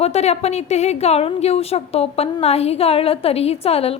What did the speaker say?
तरी आपण इथे हे गाळून घेऊ शकतो, पण नाही गाळलं तरीही चालेल.